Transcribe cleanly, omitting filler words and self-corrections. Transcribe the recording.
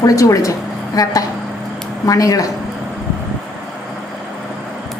പൊളിച്ച് പൊളിച്ച് അകത്തെ മണികൾ.